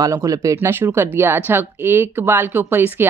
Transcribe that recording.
बालों को लपेटना शुरू कर दिया। अच्छा, एक बाल के ऊपर इसके।